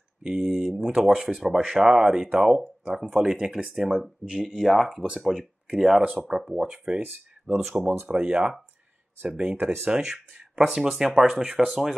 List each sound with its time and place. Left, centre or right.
0.2 s speech: centre
9.8 s speech: centre